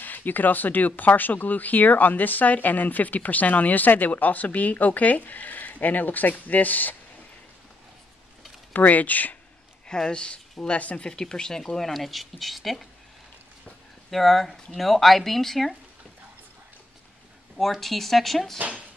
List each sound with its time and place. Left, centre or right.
0.0 s speech: left
8.7 s speech: left
9.8 s speech: centre
11.1 s speech: centre
14.1 s speech: centre
17.6 s speech: centre